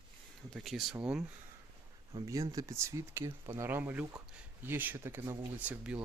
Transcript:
Отакий салон. Амбієнти, підсвітки, панорама, люк. Є ще таке на вулиці в білому.